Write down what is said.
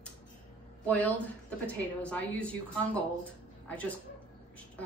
Boiled the potatoes. I use Yukon Gold. I just